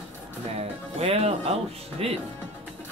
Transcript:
Nah, well, oh shit.